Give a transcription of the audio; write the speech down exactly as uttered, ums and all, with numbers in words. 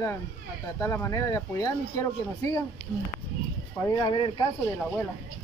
A tratar la manera de apoyarme y quiero que nos sigan para ir a ver el caso de la abuela.